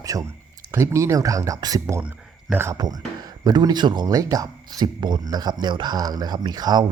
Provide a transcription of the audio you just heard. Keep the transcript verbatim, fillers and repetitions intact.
ชม คลิปนี้แนวทางดับ สิบ บนนะครับผมมาดูในส่วนของเลขดับ สิบ บนนะครับ แนวทางนะครับมีเข้า